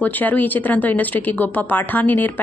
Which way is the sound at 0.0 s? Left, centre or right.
Left.